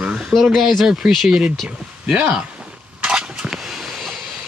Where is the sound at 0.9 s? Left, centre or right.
Centre.